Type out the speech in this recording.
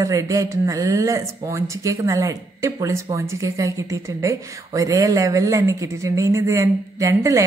Ready ആയിട്ട് നല്ല sponge cake, നല്ല അടിപൊളി സ്പോഞ്ച് കേക്കായി കിട്ടിയിട്ടുണ്ട്. ഒരേ ലെവലിൽ തന്നെ കിട്ടിയിട്ടുണ്ട്. ഇനി ഇത് ഞാൻ രണ്ട്